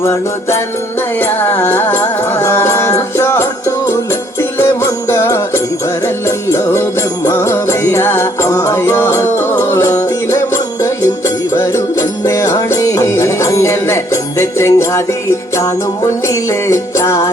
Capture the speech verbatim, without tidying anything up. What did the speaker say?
ഇവളു തന്നെയാ. മനുഷ്യാർക്കുലത്തിലെ മങ്ക ഇവരല്ലല്ലോ ബ്രഹ്മാവേ, മായാർക്കുലത്തിലെ മങ്കയും ഇവരു തന്നെയാണേ. അങ്ങനെ എന്റെ ചെങ്ങാതി കാണും മുന്നില്.